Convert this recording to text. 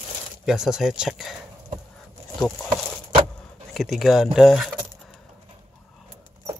Biasa saya cek untuk segitiga ada.